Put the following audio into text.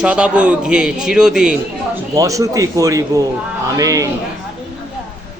সদাপ্রভু গৃহে চিরদিন বসতি করিব। আমেন।